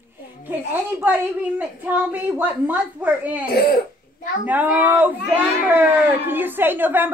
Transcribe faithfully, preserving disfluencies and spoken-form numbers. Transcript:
Can anybody rem- tell me what month we're in? November. Can you say November?